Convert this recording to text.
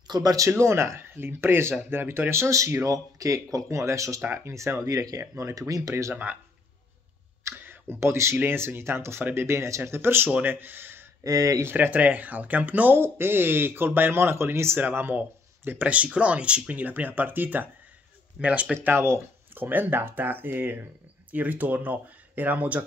Col Barcellona l'impresa della vittoria a San Siro, che qualcuno adesso sta iniziando a dire che non è più un'impresa, ma un po' di silenzio ogni tanto farebbe bene a certe persone, il 3-3 al Camp Nou, e col Bayern Monaco all'inizio eravamo depressi cronici, quindi la prima partita me l'aspettavo come è andata e il ritorno eravamo già